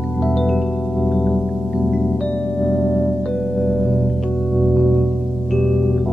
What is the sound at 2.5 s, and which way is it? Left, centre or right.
Singing bowl, centre.